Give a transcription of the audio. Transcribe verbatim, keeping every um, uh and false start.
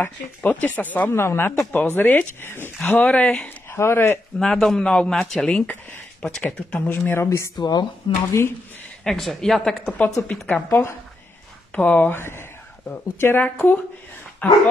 Poďte sa so mnou na to pozrieť. Hore, hore nado mnou máte link. Počkaj, tu tam už mi robí stôl nový. Takže ja takto pocupitkám po, po uteráku a po